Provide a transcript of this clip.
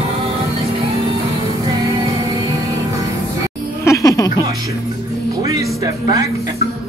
Caution! Please step back.